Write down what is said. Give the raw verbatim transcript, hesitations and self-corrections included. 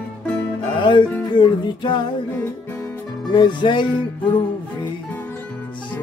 Acreditar, mas é improviso.